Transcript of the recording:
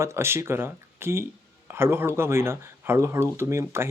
अशी करा की हळूहळू का होईना, हळूहळू तुम्ही काही.